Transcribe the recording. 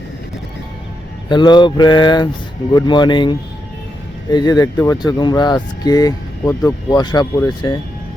Hello friends, good morning. এই যে দেখতে পাচ্ছ তোমরা, আজকে কত কুয়াশা পড়েছে।